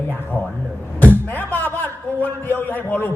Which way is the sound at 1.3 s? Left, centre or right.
Left.